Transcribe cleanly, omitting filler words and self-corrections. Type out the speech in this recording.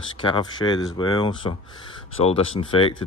This calf shed as well, so it's all disinfected.